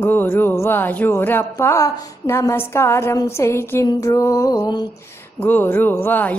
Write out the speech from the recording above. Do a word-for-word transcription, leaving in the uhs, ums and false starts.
குருவாயூரப்பா நமஸ்காரம் செய்கின்றோம். குருவாயூ.